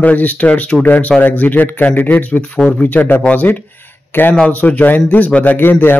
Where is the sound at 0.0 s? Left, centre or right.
Left.